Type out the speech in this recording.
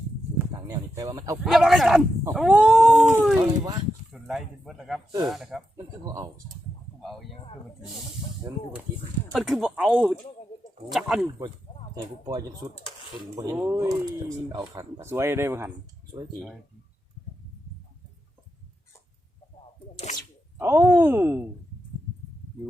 ตั้งแนวนี้แปลว่ามันเอา เรียบร้อยอาจารย์ โอ้ย อะไรวะ สุดไล่บิดเบิดแล้วครับ เออ นะครับ มันคือบ่เอา เอายังคือบ่ตี เออ มันคือบ่ติด มันคือบ่เอา จาน บ่ แต่กูปล่อยจนสุด คุณบ่เห็น โอ้ย จังสิเอาคัก สวยเลยบ่หัน สวยดี เอ้า อยู